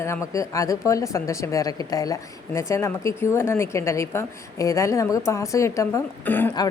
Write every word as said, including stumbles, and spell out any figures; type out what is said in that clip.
നമുക്ക് അതുപോലെ സന്തോഷം വേറെ കിട്ടാനില്ല. എന്നുവെച്ചാൽ നമുക്ക് ക്യൂ ഒന്നും നിൽക്കണ്ടല്ലോ. ഇപ്പം ഏതായാലും നമുക്ക് പാസ് കിട്ടുമ്പം. അവിടെ.